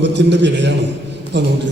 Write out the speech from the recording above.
ത്തിന്റെ വിലയാണ് തന്നുകൊണ്ടിരുന്നത്.